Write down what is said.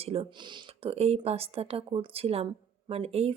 তো এই পাস্তাটা করছিলাম, মানে এই।